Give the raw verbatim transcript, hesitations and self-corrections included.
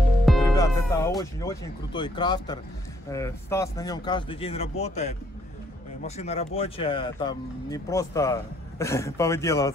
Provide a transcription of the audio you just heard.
Ребят, это очень-очень крутой крафтер. Э, Стас на нем каждый день работает. Э, Машина рабочая, там не просто повыделываться.